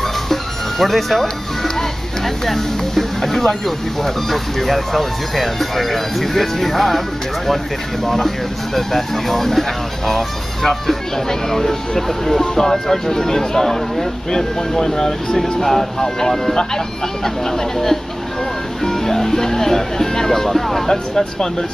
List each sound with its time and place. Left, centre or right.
0.0 s music: centre
1.2 s speech: centre
15.6 s speech: centre